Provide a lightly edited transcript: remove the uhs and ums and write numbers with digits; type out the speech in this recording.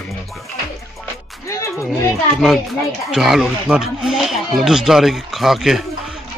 इतना झाल और इतना लज़ीज़दार है कि खा के।